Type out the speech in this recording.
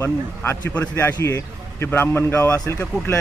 पण आजची परिस्थिती अशी आहे की ब्राह्मणगाव असेल का कुठल्या.